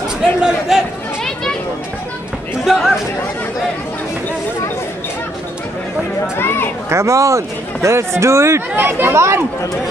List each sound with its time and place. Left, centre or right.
0.2 s a man's voice: centre
2.6 s speech: centre
6.3 s speech: left
6.9 s speech: right
9.1 s speech: right